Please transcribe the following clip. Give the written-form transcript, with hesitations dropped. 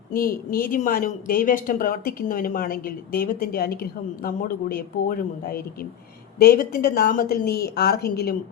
നീ നീതിമാനും ദൈവേഷ്ടം പ്രവർത്തിക്കുന്നവനുമാണെങ്കിൽ ദൈവത്തിന്റെ അനുഗ്രഹം നമ്മോടുകൂടി എപ്പോഴും ഉണ്ടായിരിക്കും. ദൈവത്തിന്റെ നാമത്തിൽ നീ ആർക്കെങ്കിലും